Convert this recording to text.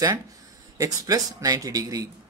And x plus 90 degree.